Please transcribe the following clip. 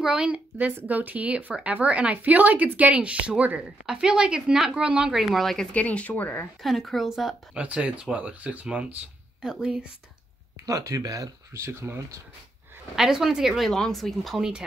Growing this goatee forever, and I feel like it's getting shorter. I feel like it's not growing longer anymore, like it's getting shorter. Kind of curls up. I'd say it's what, like 6 months? At least. Not too bad for 6 months. I just want it to get really long so we can ponytail.